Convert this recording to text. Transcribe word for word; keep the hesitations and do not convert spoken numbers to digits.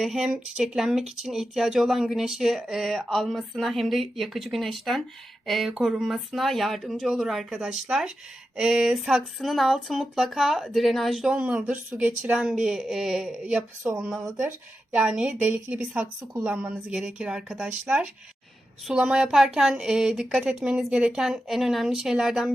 Hem çiçeklenmek için ihtiyacı olan güneşi e, almasına hem de yakıcı güneşten e, korunmasına yardımcı olur arkadaşlar. E, saksının altı mutlaka drenajlı olmalıdır. Su geçiren bir e, yapısı olmalıdır. Yani delikli bir saksı kullanmanız gerekir arkadaşlar. Sulama yaparken e, dikkat etmeniz gereken en önemli şeylerden